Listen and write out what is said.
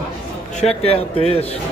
Check out this.